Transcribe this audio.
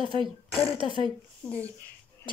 Ta feuille. Tiens-le ta feuille.